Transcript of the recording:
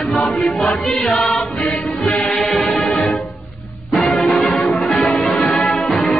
Nobre e forte a vencer.